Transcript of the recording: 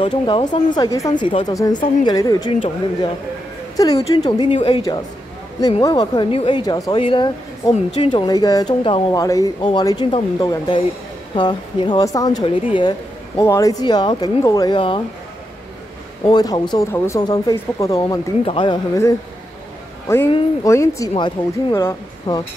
宗教，新世紀新時代，就算係新嘅，你都要尊重，知唔知啊？即係你要尊重啲 New Agers，你唔可以話佢係 New Ager，所以咧我唔尊重你嘅宗教，我話你專登誤導人哋嚇，然後啊刪除你啲嘢，我話你知啊，警告你啊，我會投訴投訴上 Facebook 嗰度，我問點解啊，係咪先？我已經截埋圖添㗎啦嚇。